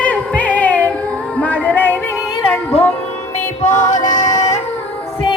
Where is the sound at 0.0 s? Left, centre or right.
Left.